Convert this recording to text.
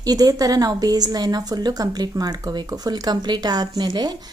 ಇದೇ ಥರ ನಾವು ಬೇಸ್ ಲೈನ್ನ ಫುಲ್ಲು ಕಂಪ್ಲೀಟ್ ಮಾಡ್ಕೋಬೇಕು. ಫುಲ್ ಕಂಪ್ಲೀಟ್ ಆದಮೇಲೆ.